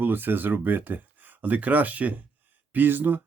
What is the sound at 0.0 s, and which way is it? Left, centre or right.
Speech, right.